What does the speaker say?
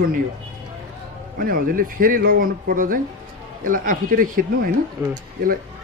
जोड्ने हो। अनि हजुरले फेरि लगाउनु पर्दा चाहिँ यसलाई आफूतिरै खिच्नु होइन, यसलाई।